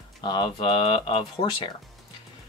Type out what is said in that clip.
of horsehair.